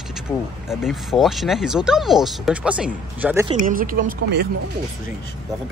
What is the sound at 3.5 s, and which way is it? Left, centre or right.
Speech, right.